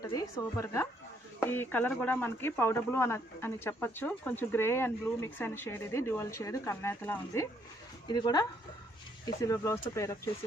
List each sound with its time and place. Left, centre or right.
0.0 s a woman's voice: centre